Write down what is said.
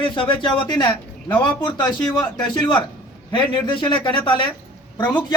सभेच्या वतीने नवापूर तहसीलवर हे निर्देशन करण्यात आले. प्रमुख.